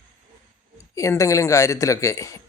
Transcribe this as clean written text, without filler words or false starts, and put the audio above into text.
എന്തെങ്കിലും കാര്യത്തിലൊക്കെ.